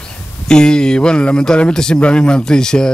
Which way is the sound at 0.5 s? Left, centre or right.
Centre.